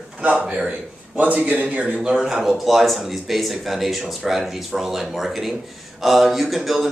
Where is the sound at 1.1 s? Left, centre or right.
Right.